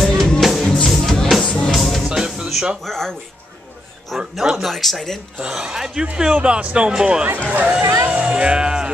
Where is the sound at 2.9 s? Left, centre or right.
Centre.